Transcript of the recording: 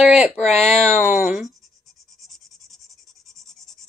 It brown.